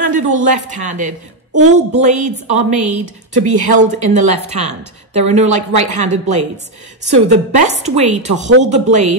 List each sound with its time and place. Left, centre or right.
0.1 s a woman's voice: right
5.7 s speech: right
7.1 s a woman's voice: centre